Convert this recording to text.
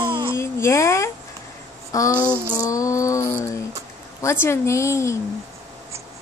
Yeah? Oh boy. What's your name?